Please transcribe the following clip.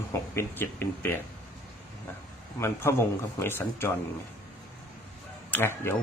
6เป็น7เป็น8นะมันพะวงครับหวยสัญจรไง นะเดี๋ยว